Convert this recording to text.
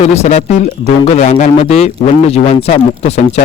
परिसरातील डोंगर रांगांमध्ये वन्यजीवांचा मुक्त संचार.